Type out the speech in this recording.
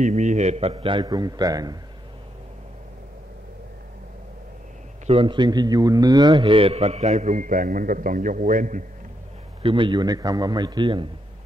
มีเหตุปัจจัยปรุงแต่ง ส่วนสิ่งที่อยู่เหนือเหตุปัจจัยปรุงแต่งมันก็ต้องยกเว้น คือไม่อยู่ในคำว่าไม่เที่ยง